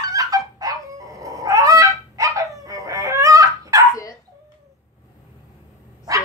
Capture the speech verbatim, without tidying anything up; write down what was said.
Sit. Sit.